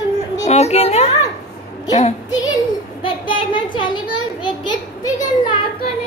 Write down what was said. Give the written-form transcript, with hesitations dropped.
ఓకేనా? గట్టిగా పెద్ద చలిగా గట్టిగా లాక్కొని.